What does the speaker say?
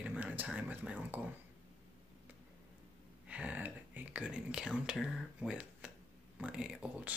Amount of time with my uncle. Had a good encounter with my old